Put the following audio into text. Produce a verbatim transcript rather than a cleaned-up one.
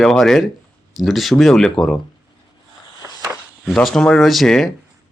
ব্যবহারের দুটি সুবিধা উল্লেখ করো। দশ নম্বরে রয়েছে।